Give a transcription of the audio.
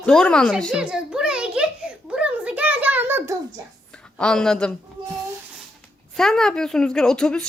Doğru mu anlamışım? Gireceğiz. Buraya gir. Buramıza geldiği anda dalacağız. Anladım. Sen ne yapıyorsun Rüzgar? Otobüs.